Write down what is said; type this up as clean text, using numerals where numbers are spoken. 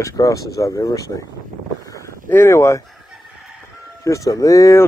Crosses I've ever seen. Anyway, just a little